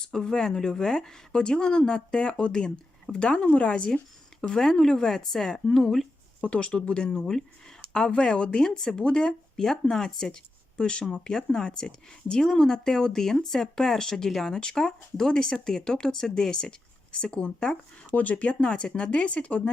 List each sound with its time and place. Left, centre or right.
0.0 s speech: centre
6.4 s speech: left
8.6 s speech: centre
17.2 s speech: left
18.1 s speech: left
18.4 s speech: left